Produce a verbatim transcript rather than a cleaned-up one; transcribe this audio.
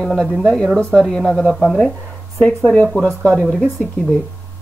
ಸಮ್ಮೇಳನದಿಂದ ಎರಡು ಸಾರಿ ಏನಾಗದಪ್ಪ ಅಂದ್ರೆ ಸೆಕ್ಸರಿಯ ಪುರಸ್ಕಾರ ಇವರಿಗೆ ಸಿಕ್ಕಿದೆ.